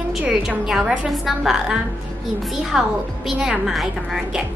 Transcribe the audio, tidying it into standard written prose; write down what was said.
跟住仲有 reference number 啦，然之後邊一日買咁樣嘅。